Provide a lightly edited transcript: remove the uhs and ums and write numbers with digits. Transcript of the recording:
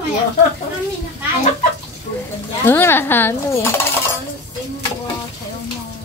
Ừ là hả luôn.